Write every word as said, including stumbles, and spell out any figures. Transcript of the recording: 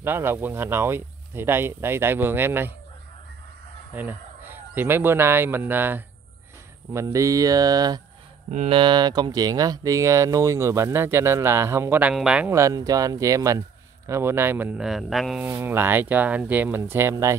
Đó là quần Hà Nội. Thì đây đây tại vườn em đây. Đây nè. Thì mấy bữa nay mình mình đi công chuyện á, đi nuôi người bệnh á, cho nên là không có đăng bán lên cho anh chị em mình. Đó, bữa nay mình đăng lại cho anh chị em mình xem đây.